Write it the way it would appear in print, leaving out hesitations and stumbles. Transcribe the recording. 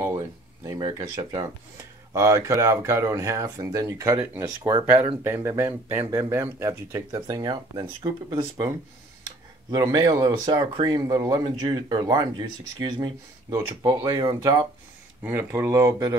Hey, America, Chef John. Cut avocado in half, and then you cut it in a square pattern. Bam, bam, bam, bam, bam, bam. After you take that thing out, then scoop it with a spoon. A little mayo, a little sour cream, a little lemon juice, or lime juice, excuse me. A little chipotle on top. I'm going to put a little bit